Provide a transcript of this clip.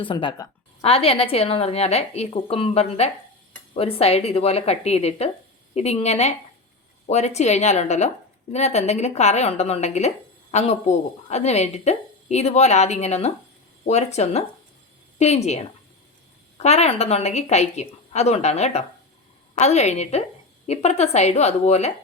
Juice ഉണ്ടാക്കാം. ആദ്യം എന്നാ ചെയ്യണമെന്ന് പറഞ്ഞാൽ ഈ കുക്കുംബറിന്റെ ഒരു സൈഡ് ഇതുപോലെ കട്ട് ചെയ്തിട്ട് ഇതിങ്ങനെ ഉരച്ച് കഴിഞ്ഞാലുണ്ടല്ലോ, ഇതിനകത്ത് എന്തെങ്കിലും കറയുണ്ടെന്നുണ്ടെങ്കിൽ അങ്ങ് പോകും. അതിന് വേണ്ടിയിട്ട് ഇതുപോലെ ആദ്യം ഇങ്ങനെ ഒന്ന് ഉരച്ചൊന്ന് ക്ലീൻ ചെയ്യണം. കറ ഉണ്ടെന്നുണ്ടെങ്കിൽ കഴിക്കും, അതുകൊണ്ടാണ് കേട്ടോ. അത് കഴിഞ്ഞിട്ട് ഇപ്പുറത്തെ സൈഡും അതുപോലെ.